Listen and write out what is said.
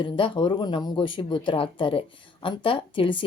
ಅವ್ರಿಗೂ ನಮಗೂ ವಶೀಭೂತರಾಗ್ತಾರೆ ಅಂತ ತಿಳಿಸಿ.